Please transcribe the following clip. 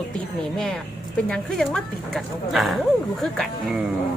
ติดนี่แม่ เป็นหยังคือยังมาติดกัน งงอยู่คือกัน อืม